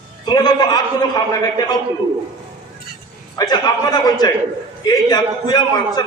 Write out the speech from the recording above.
তোমার তো আর কোনো খাম নাই, টাকাও তুলো। আচ্ছা, আপনারা কোন চাই এই ইয়াকুবিয়া মাদ্রাসার।